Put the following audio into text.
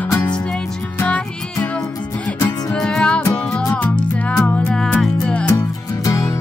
On stage in my heels, it's where I belong, down at the.